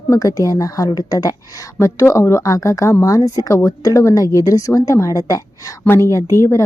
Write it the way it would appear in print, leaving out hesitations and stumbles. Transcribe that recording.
ಋಣಾತ್ಮಕತೆಯನ್ನು ಹರಡುತ್ತದೆ ಮತ್ತು ಅವರು ಆಗಾಗ ಮಾನಸಿಕ ಒತ್ತಡವನ್ನು ಎದುರಿಸುವಂತೆ ಮಾಡುತ್ತೆ. ಮನೆಯ ದೇವರ.